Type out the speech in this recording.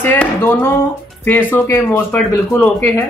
से दोनों फेसों के मॉसफेट बिल्कुल ओके है।